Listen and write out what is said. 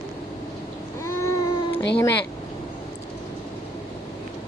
อันนี้ให้แม่